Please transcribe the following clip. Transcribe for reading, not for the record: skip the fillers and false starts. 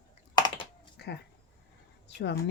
ค่ะ ช่วง